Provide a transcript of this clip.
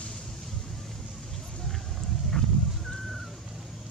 (no speech)